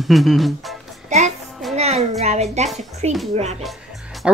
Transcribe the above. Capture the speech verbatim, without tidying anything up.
That's not a rabbit, that's a creepy rabbit.